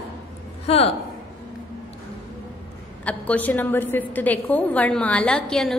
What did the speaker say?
ह। अब question number 5 देखो, वर्णमाला के